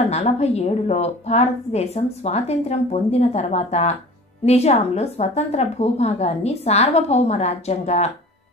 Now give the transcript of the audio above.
1947లో భారతదేశం స్వాతంత్ర్యం పొందిన తర్వాత నిజాంలు స్వతంత్ర భూభాగాన్ని సార్వభౌమ రాజ్యంగా